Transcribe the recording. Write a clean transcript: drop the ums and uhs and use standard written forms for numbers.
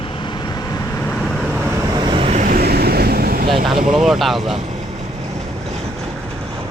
তাহলে বড় বড় টাকা যায়।